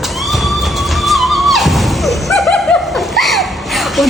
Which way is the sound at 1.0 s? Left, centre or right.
Centre.